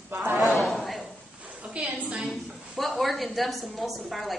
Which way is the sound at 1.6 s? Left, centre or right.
Centre.